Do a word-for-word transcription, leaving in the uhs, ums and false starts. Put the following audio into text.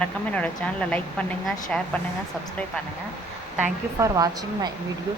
மறக்காமல் என்னோடய சேனலை லைக் பண்ணுங்கள், ஷேர் பண்ணுங்கள், சப்ஸ்கிரைப் பண்ணுங்கள். Thank you for வாட்சிங் my video.